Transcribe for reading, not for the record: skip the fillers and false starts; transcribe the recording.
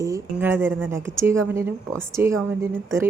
നിങ്ങൾ തരുന്ന negative കമൻറ്റിനും positive കമൻറ്റിനും തെറി.